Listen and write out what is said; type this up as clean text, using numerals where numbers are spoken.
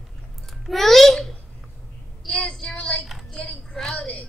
Really? Yes, they were like getting crowded.